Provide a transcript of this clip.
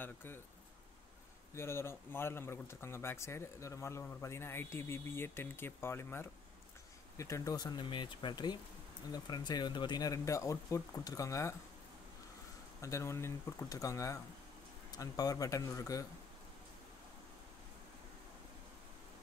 இருக்குது. இதோட model number கொடுத்துருக்காங்க பேக் சைடு. இதோட மாடல் நம்பர் பார்த்தீங்கன்னா ITBBA 10K polymer. இது 10,000 mAh battery. அந்த ஃப்ரண்ட் சைடு வந்து பார்த்தீங்கன்னா ரெண்டு அவுட்புட் கொடுத்துருக்காங்க, and then one input கொடுத்துருக்காங்க, and power button இருக்குது.